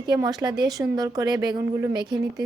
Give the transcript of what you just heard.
মশলা দিয়ে সুন্দর করে বেগুনগুলো মেখে নিতে।